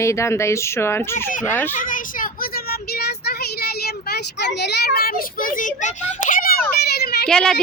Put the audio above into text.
Meydandayız şu an çocuklar. Arkadaşlar, o zaman biraz daha ilerleyelim. Başka neler varmış Bozüyük'te? Hemen görelim. Gel hadi.